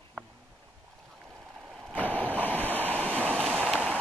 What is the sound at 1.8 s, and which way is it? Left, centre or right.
Vehicle, centre.